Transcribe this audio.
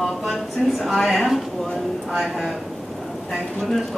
But since I am Goan, I have, thank goodness.